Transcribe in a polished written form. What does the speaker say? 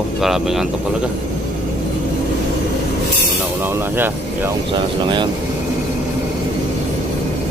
Grabe ng antok talaga. Una-una-una siya. Kaya kung sana sila ngayon.